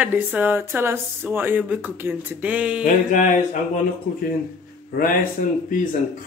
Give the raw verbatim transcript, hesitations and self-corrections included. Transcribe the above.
So tell us what you'll be cooking today. Well guys, I'm gonna cook in rice and peas and.